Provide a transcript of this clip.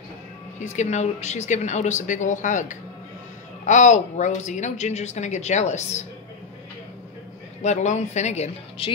She's giving Otis a big old hug. Oh, Rosie, you know Ginger's gonna get jealous. Let alone Finnegan.